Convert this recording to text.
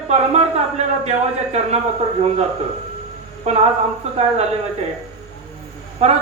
परमार्थ आपल्याला देवाच्या चरणापात्र घेऊन जातं. पण आज आमचं काय झालं माहिती आहे? परत.